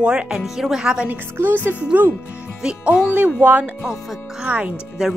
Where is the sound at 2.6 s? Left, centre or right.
Right.